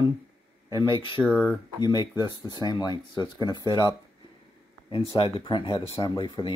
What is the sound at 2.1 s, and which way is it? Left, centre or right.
Speech, centre.